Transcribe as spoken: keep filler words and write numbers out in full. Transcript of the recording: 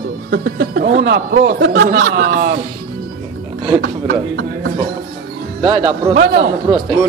Una prost, una... Da, dar prost înseamnă prost.